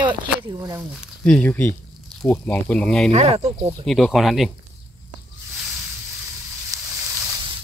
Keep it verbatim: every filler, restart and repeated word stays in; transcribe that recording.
เคลียร์ถือมาแล้ว พี่อยู่พี่พูดมองเพิ่นมองไงนึง หาตัวกบ นี่ตัวเขานั้นเอง